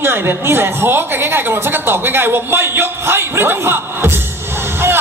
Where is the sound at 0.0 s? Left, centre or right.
Right.